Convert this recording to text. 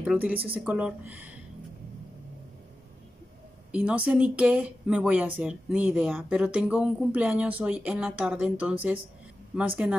Pero utilizo ese color. Y no sé ni qué me voy a hacer, ni idea. Pero tengo un cumpleaños hoy en la tarde, entonces más que nada.